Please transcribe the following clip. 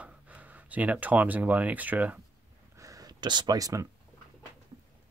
So you end up timesing by an extra displacement.